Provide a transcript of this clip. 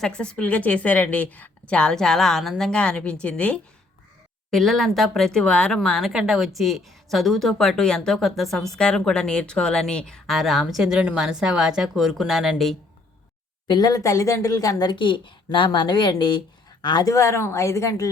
సక్సెస్ఫుల్గా చేశారండి. చాలా చాలా ఆనందంగా అనిపించింది. పిల్లలంతా ప్రతి వారం మానకుండా వచ్చి చదువుతో పాటు ఎంతో కొంత సంస్కారం కూడా నేర్చుకోవాలని ఆ రామచంద్రుని మనసా వాచా కోరుకున్నానండి. పిల్లల తల్లిదండ్రులకి అందరికీ నా మనవి అండి. ఆదివారం 5 గంటల.